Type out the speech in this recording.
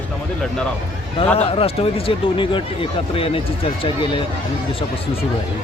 क्षेत्रामध्ये लढणार आहोत. दादा, राष्ट्रवादीचे दोन्ही गट एकत्र येण्याची चर्चा गेल्या अनेक दिवसापासून सुरू आहे.